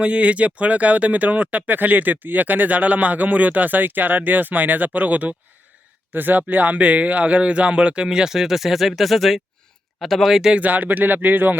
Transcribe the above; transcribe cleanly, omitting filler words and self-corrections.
म्हणजे ह्याचे फळं काय होतं मित्रांनो, टप्प्याखाली येतात. एखाद्या झाडाला महागमुरी होतं, असा एक 4-8 दिवस महिन्याचा फरक होतो. तसं आपले आंबे अगर जांभळ कमी जास्त होते, तसं ह्याचं बी तसंच आहे. आता बघा, इथे एक झाड भेटलेलं आपले डोंगर.